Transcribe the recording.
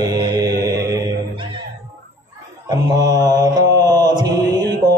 Mò to chi cô.